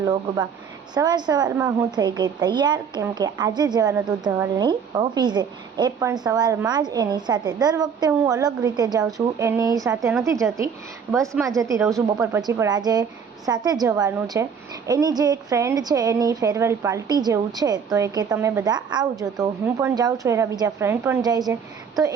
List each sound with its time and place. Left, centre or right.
0.0 s a woman's voice: centre